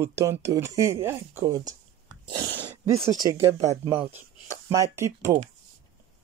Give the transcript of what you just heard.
Turn to the God. This Uche get bad mouth. My people.